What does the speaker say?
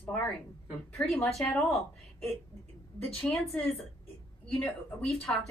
Barring pretty much at all. The chances, you know, we've talked